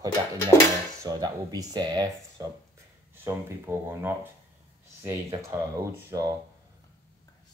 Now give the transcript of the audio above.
Put that in there so that will be safe, so some people will not see the code. So.